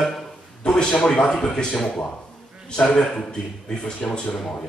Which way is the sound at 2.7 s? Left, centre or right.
Left.